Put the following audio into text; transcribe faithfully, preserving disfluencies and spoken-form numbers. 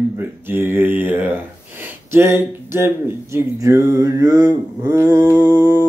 Digaya. Tek tek.